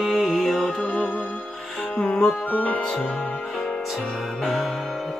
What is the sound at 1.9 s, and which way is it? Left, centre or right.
Music, left.